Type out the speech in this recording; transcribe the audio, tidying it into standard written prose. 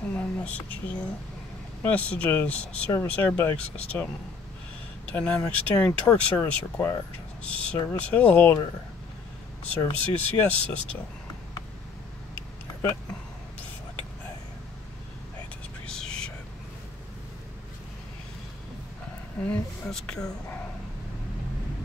Where my messages at? Messages. Service airbag system. Dynamic steering torque service required. Service hill holder. Service ECS system. Airbag. Fucking A. I hate this piece of shit. Alright, let's go.